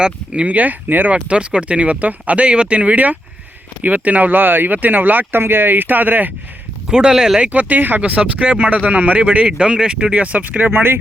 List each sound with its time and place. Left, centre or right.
0.0 s speech: right
0.5 s speech: right
1.1 s speech: right
6.8 s speech: centre
7.5 s speech: right
8.0 s speech: right